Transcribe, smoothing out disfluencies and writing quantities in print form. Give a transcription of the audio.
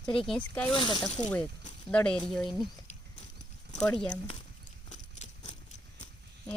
જરીક હિંચકાયો ને તો હુવે દડે રહ્યો એની કોડિયામાં.